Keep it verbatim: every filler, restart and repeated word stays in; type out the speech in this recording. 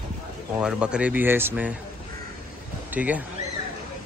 और बकरे भी है इसमें, ठीक है।